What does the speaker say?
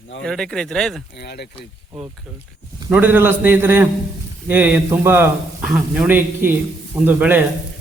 2 ಎಕರೆ ಐತ್ರಾ ಇದು? 2 ಎಕರೆ ಐತಿ. ಓಕೆ. ನೋಡಿದ್ರಲ್ಲ ಸ್ನೇಹಿತರೆ, ತುಂಬ ನವಣೆ ಅಕ್ಕಿ ಒಂದು ಬೆಳೆ.